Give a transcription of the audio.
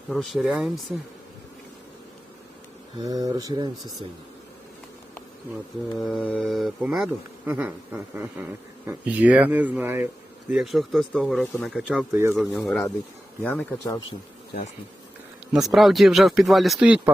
Розширяємося. Розширяємося сильно. От, по меду? Є. Не знаю. Якщо хтось того року накачав, то я за нього радий. Я не качав ще, чесно. Насправді вже в підвалі стоїть.